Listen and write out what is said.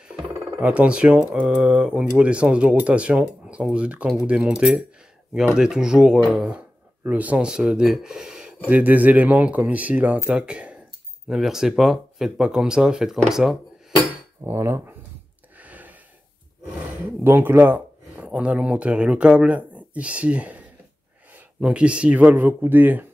Attention au niveau des sens de rotation, quand vous démontez, gardez toujours le sens des éléments, comme ici, là, tac. N'inversez pas, faites pas comme ça, faites comme ça. Voilà. Donc là, on a le moteur et le câble. Ici, donc ici, valve coudée.